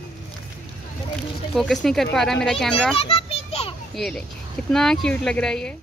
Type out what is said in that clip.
Focus नहीं कर पा रहा मेरा कैमरा। ये देखिए कितना क्यूट लग रहा है ये।